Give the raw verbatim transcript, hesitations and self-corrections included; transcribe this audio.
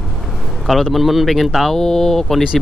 Kalau teman-teman pengen tahu kondisi.